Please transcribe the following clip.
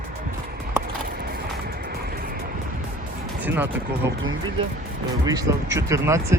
Ціна такого автомобіля вийшла в 14.